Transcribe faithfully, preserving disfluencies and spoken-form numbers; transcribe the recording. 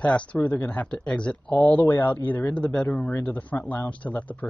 Pass through, they're gonna have to exit all the way out either into the bedroom or into the front lounge to let the person